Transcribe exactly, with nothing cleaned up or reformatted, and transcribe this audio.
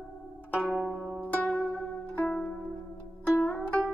(no speech)